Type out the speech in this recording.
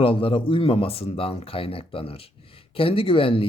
Kurallara uymamasından kaynaklanır. Kendi güvenliği.